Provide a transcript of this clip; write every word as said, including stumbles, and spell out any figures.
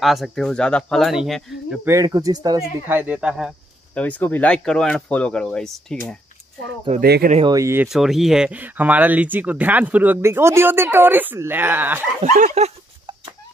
आ सकते हो, ज़्यादा फला नहीं है, जो पेड़ कुछ इस तरह से दिखाई देता है। तो इसको भी लाइक करो एंड फॉलो करो गाइस, ठीक है। तो देख रहे हो ये चोरी है हमारा लीची को ध्यान पूर्वक देख, ओदी ओदी टोरिस।